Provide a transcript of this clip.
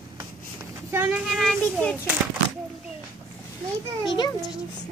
Sonra hemen bitiyor çünkü. Biliyor musun?